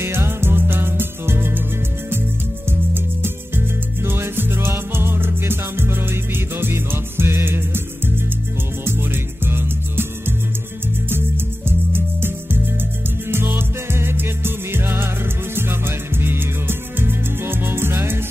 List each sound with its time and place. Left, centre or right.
0.0 s music: right
2.9 s music: right
8.8 s music: right
13.3 s music: right